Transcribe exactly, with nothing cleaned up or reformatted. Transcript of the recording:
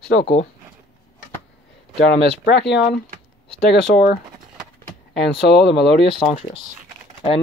Still cool. Dinomist Brachion, Stegosaur, and Solo the Melodious Songstress. And